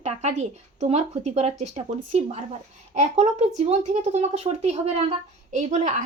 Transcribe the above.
টাকা দিয়ে তোমার ক্ষতি করার চেষ্টা করেছি বারবার। একলব্যের জীবন থেকে তো তোমাকে সরতেই হবে রাঙা। এই বলে।